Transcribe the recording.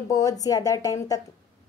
बहुत ज़्यादा टाइम तक।